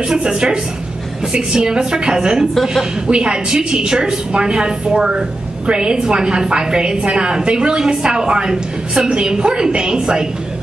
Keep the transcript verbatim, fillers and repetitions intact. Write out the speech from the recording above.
And sisters. sixteen of us were cousins. We had two teachers. One had four grades, one had five grades, and uh, they really missed out on some of the important things like